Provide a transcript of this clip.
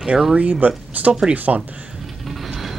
airy, but still pretty fun.